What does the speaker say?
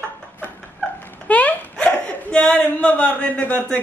ഞാൻ ഉമ്മ പറഞ്ഞിട്ട് കുറച്ച്.